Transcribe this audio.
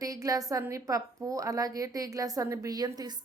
Tea glass అన్ని పప్పు, అలాగే టీ గ్లాస్ అన్ని బియ్యం.